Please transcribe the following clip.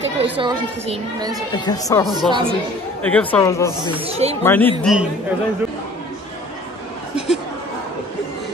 Ik heb Star Wars niet gezien, mensen. Ik heb Star Wars wel gezien. Ik heb Star Wars wel gezien. Maar niet die. Er zijn zo.